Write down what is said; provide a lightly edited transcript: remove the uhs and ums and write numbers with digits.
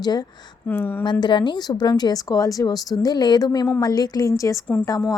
మందిరాన్ని శుభ్రం చేసుకోవాల్సి వస్తుంది. లేదు మేము మళ్ళీ క్లీన్ చేసుకుంటాము.